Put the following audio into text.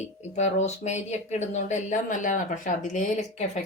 ഇപ്പോൾ റോസ്മേരി ഒക്കെ ഇടുന്നതുകൊണ്ട് എല്ലാം നല്ലതാണ്. പക്ഷെ അതിലേലൊക്കെ എഫക്റ്റ്.